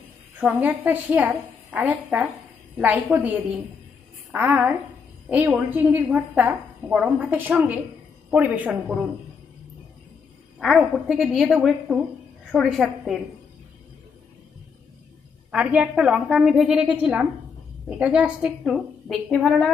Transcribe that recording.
সঙ্গে একটা শেয়ার আর একটা লাইকও দিয়ে দিন। আর এই ওল চিংড়ির ভর্তা গরম ভাতের সঙ্গে পরিবেশন করুন। আর ওপর থেকে দিয়ে দেবো একটু সরিষার তেল। আর যে একটা লঙ্কা আমি ভেজে রেখেছিলাম, এটা জাস্ট একটু দেখতে ভালো লাগা।